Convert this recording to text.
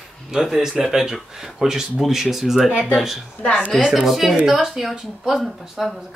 Но это если, опять же, хочешь будущее связать дальше. Да, но это все из-за того, что я очень поздно пошла в музыкальную.